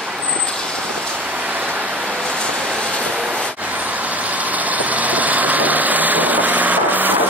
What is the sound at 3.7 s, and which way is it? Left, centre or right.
Vehicle, right.